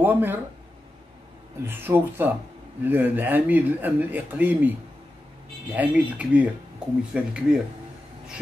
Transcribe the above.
أوامر الشرطة، العميد الأمن الإقليمي، العميد الكبير، ال commissaire الكبير.